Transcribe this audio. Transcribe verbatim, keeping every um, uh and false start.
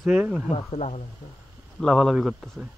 লাফালাফি করতেছে।